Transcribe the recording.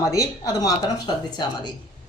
മതി. അത് മാത്രം ശ്രദ്ധിച്ചാൽ മതി.